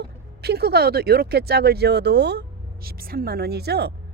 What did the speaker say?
핑크가오도 이렇게 짝을 지어도 13만원이죠.